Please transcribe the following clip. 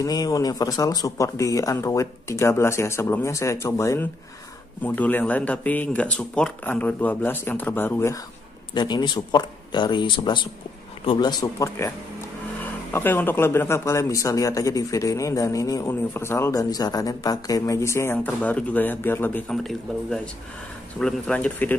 Ini universal support di Android 13 ya. Sebelumnya saya cobain modul yang lain tapi nggak support Android 12 yang terbaru ya. Dan ini support dari 11 12 support ya. Oke, untuk lebih lengkap kalian bisa lihat aja di video ini. Dan ini universal dan disaranin pakai Magisk yang terbaru juga ya, biar lebih compatible guys. Sebelum kita lanjut video.